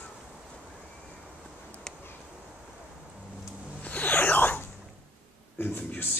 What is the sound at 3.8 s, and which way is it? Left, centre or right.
Zipper, left.